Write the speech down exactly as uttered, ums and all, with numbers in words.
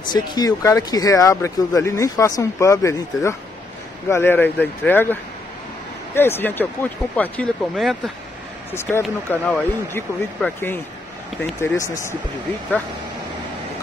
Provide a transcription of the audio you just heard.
Ser que o cara que reabre aquilo dali nem faça um pub ali, entendeu? Galera aí da entrega. E é isso, gente. Curte, compartilha, comenta, se inscreve no canal aí, indica o vídeo pra quem tem interesse nesse tipo de vídeo, tá?